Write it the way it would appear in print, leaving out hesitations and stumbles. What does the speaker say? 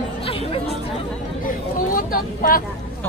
Umutot pa.